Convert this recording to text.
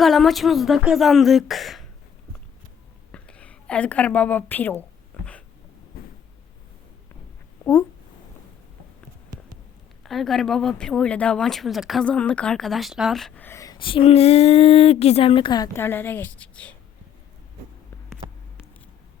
Edgar'la maçımızı da kazandık. Edgar Baba Piro. Edgar Baba Piro ile de maçımızı kazandık arkadaşlar. Şimdi gizemli karakterlere geçtik.